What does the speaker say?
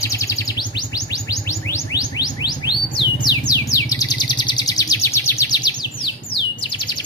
(no speech)